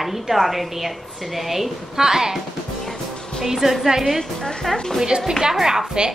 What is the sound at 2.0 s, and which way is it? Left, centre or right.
Speech, centre.